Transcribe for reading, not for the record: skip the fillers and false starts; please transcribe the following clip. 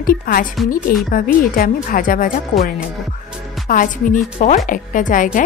5 minute এইভাবেই এটা আমি ভাজা ভাজা করে নেব। 5 মিনিট পর একটা জায়গায়।